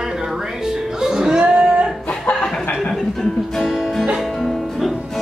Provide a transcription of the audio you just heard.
Kinda racist.